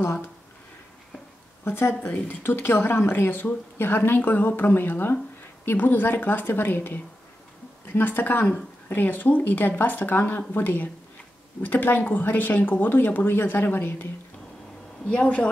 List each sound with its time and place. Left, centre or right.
1.6 s speech: left
15.0 s speech: left